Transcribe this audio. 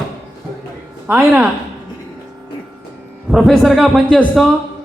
ఆయన ప్రొఫెసర్గా పనిచేస్తూ.